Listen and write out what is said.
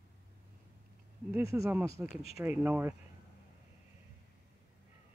This is almost looking straight north.